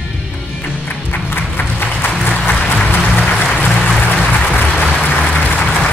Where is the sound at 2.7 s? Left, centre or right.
Left.